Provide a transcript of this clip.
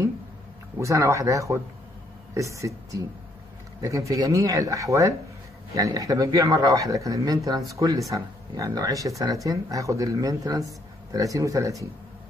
وسنة واحدة هاخد ال60. لكن في جميع الأحوال يعني إحنا بنبيع مرة واحدة، لكن ال maintenance كل سنة. يعني لو عشت سنتين هاخد ال maintenance 30 و30.